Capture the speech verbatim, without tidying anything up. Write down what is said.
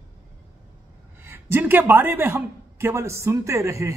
जिनके बारे में हम केवल सुनते रहे।